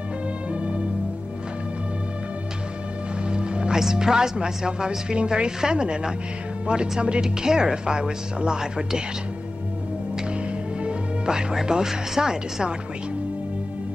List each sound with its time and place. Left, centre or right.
0.5 s music: right
3.3 s music: right
3.8 s speech: centre
10.8 s music: right
11.6 s speech: centre